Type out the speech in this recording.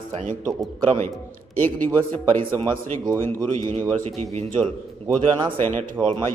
સંયુક્ત ઉપક્રમે એક દિવસીય પરિસંવાદ શ્રી ગોવિંદ ગુરુ યુનિવર્સિટી, વિંઝોલ, ગોધરાના સેનેટ હોલમાં.